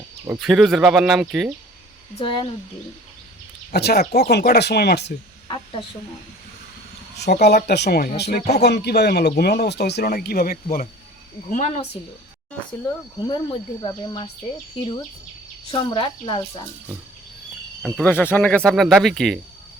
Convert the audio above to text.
ওই ফিরোজের বাবার নাম কি? জয়ানুদ্দিন। আচ্ছা, কখন কয়টার সময় মারছে? 8টার সময়। সকাল 8টার সময়। আসলে কখন কিভাবে মারলো? ঘুমানোর অবস্থা হয়েছিল না কিভাবে একটু বলেন। ঘুমানো ছিল, ঘুমের মধ্যে ভাবে মারছে ফিরোজ, সম্রাট, লালচান। প্রশাসনের কাছে আপনার দাবি কি?